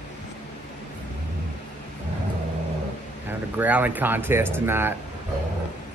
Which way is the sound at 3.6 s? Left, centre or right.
Centre.